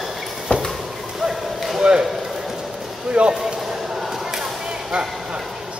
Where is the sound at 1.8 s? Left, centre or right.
Right.